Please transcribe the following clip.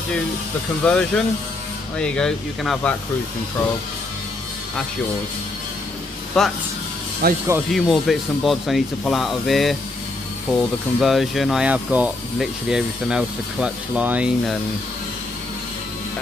Do the conversion. There you go, you can have that cruise control. That's yours. But I've got a few more bits and bobs I need to pull out of here for the conversion. I have got literally everything else, the clutch line and